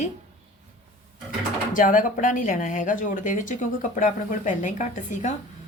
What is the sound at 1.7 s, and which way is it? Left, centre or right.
Speech, left.